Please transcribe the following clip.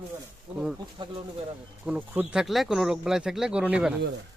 কোনো খুঁত থাকলেও নেবে না। কোনো খুদ থাকলে, কোনো রোগবালাই থাকলে গরু নেবে না। নিবে না।